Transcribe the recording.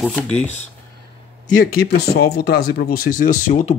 Português. E aqui, pessoal, vou trazer para vocês esse outro.